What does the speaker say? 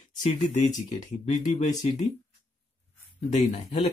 CD ଦେଇଛି କି ଏଠି? BD Bai CD ଦେଇନାହିଁ। ହେଲେ।